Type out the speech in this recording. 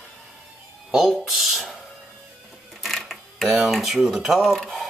Bolts down through the top.